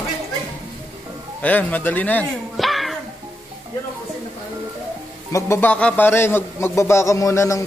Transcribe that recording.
Ayan, madali na yan. Magbaba ka pare, magbaba ka muna ng